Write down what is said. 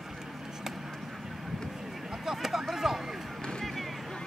Ať si tam brzo.